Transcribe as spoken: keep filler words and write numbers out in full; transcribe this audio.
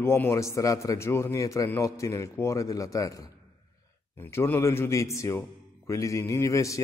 L'uomo resterà tre giorni e tre notti nel cuore della terra. Nel giorno del giudizio, quelli di Ninive si